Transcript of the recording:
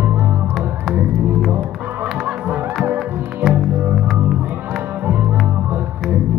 Albuquerque. Open my eyes, Albuquerque, after a long hanging out in Albuquerque.